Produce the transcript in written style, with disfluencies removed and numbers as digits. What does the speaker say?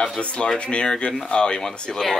Have this large mirror good enough? Oh, you want to see a little